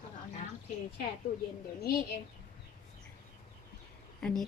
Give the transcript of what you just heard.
เอาน้ำเทแช่ตู้เย็นเดี๋ยวนี้เอง อันนี้